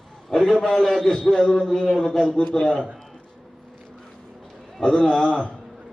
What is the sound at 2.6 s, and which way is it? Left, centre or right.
Speech, left.